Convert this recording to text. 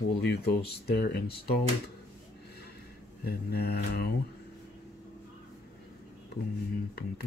We'll leave those there installed. And now, boom, boom, boom.